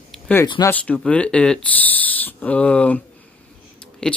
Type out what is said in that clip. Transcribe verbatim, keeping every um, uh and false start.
Hey, it's not stupid. It's, uh, it's